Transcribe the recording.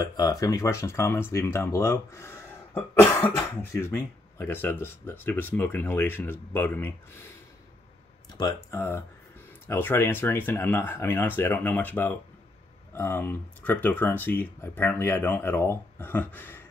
If you have any questions, comments, leave them down below. Excuse me. Like I said, that stupid smoke inhalation is bugging me. But I will try to answer anything. I mean, honestly, I don't know much about cryptocurrency. Apparently, I don't at all.